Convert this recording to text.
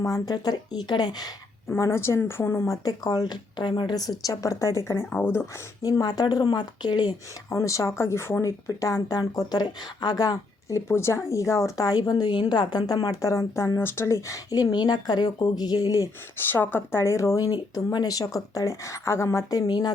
ಅಂತ ಹೇಳ್ತಾರೆ. ಈ ಕಡೆ ಮನೋಜನ್ ಫೋನು ಮತ್ತೆ ಕಾಲ್ ಟ್ರೈ ಮಾಡಿದ್ರೆ ಸ್ವಿಚ್ ಆಫ್ ಬರ್ತಾಯಿದೆ ಕಣೆ. ಹೌದು, ನೀನು ಮಾತಾಡಿರೋ ಮಾತು ಕೇಳಿ ಅವನು ಶಾಕಾಗಿ ಫೋನ್ ಇಟ್ಬಿಟ್ಟ ಅಂತ ಅನ್ಕೋತಾರೆ. ಆಗ ಇಲ್ಲಿ ಪೂಜಾ ಈಗ ಅವ್ರ ತಾಯಿ ಬಂದು ಏನು ರಾದ್ಧಾಂತ ಮಾಡ್ತಾರೋ ಅಂತ ಅನ್ನೋಷ್ಟರಲ್ಲಿ ಇಲ್ಲಿ ಮೀನಾ ಕರೆಯೋ ಕೂಗಿಗೆ ಇಲ್ಲಿ ಶಾಕ್ ಆಗ್ತಾಳೆ ರೋಹಿಣಿ, ತುಂಬಾ ಶಾಕ್ ಆಗ್ತಾಳೆ. ಆಗ ಮತ್ತೆ ಮೀನಾ.